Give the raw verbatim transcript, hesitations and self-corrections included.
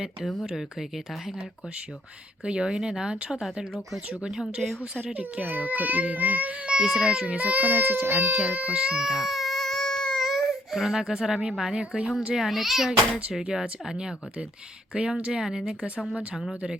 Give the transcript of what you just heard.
의무를 그에게 다 행할 것이요 그 여인의 낳은 첫 아들로 그 죽은 형제의 후사를 잇게 하여 그 이름을 이스라엘 중에서 끊어지지 않게 할 것이니라. 그러나 그 사람이 만일 그 형제의 아내 취하기를 즐겨하지 아니하거든 그 형제의 아내는 그 성문 장로들에게.